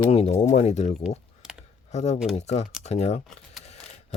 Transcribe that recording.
비용이 너무 많이 들고 하다 보니까 그냥.